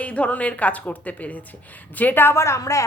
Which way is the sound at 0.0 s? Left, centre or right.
Centre.